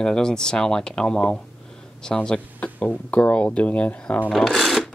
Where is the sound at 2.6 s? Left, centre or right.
Left.